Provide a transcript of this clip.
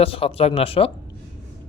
ছত্রাকনাশক।